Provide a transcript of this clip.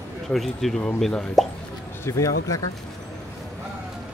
Zo ziet hij er van binnenuit. Is die van jou ook lekker?